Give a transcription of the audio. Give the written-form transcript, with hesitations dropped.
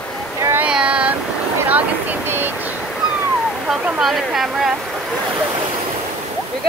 Here I am, St. Augustine Beach. I hope I'm on the camera. You're